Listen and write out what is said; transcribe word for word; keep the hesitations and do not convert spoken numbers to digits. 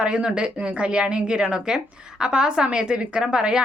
പറയുന്നുണ്ട് കല്യാണിയും കിരണൊക്കെ. അപ്പോൾ ആ സമയത്ത് വിക്രം പറയാ.